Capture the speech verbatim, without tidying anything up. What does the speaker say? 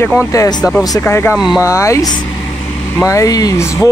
Que acontece? Dá pra você carregar mais, mais volume.